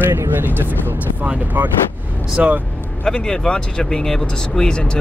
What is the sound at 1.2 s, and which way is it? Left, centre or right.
Speech, right.